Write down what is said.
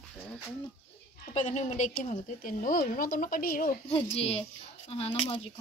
Bây giờ mình đây kia mà tôi tiền nữa, nó tôi nó có đi luôn. Gì? À, nó mà chỉ.